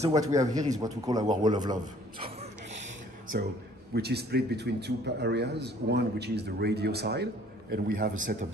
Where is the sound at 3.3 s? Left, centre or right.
Right.